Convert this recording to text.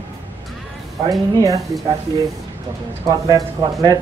Paling ini ya dikasih skotlet.